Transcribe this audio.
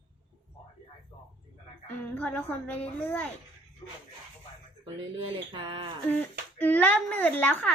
พอเราคนไปเรื่อย คนเรื่อยๆเลยค่ะ ๆเริ่มหนืดแล้วค่ะ